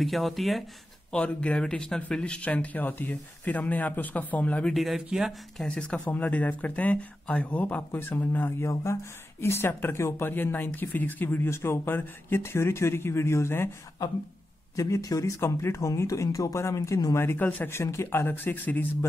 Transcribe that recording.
क्या होती है और gravitational field strength क्या होती है। फिर हमने यहाँ पे उसका फॉर्मूला भी डिराइव किया, कैसे इसका फॉर्मूला डिराइव करते हैं। I hope आपको ये समझ में आ गया होगा। इस चैप्टर के ऊपर या 9th की फिजिक्स की वीडियोस के ऊपर ये थ्योरी की वीडियोस हैं। अब जब ये थ्योरीज कंप्लीट होंगी तो इनके ऊपर हम इनके न्यूमेरिकल सेक्शन की अलग से एक सीरीज।